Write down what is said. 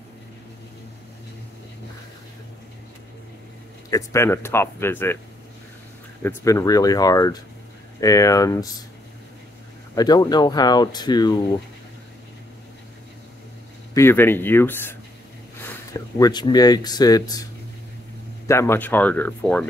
It's been a tough visit. It's been really hard. And I don't know how to be of any use, which makes it that much harder for me.